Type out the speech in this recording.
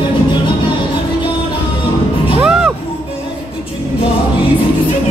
Woo!